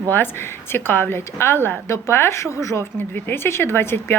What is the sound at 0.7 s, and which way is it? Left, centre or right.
Speech, left.